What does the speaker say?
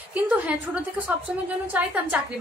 কিন্তু হ্যাঁ, ছোট থেকে সবসময়ের জন্য চাইতাম চাকরি।